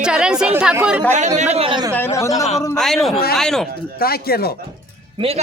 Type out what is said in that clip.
Charan Singh Thakur. I know, I know. काय केलं? मी.